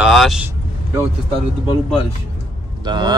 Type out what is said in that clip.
Așa. Ia uite, ăsta are de balubaliș. Da.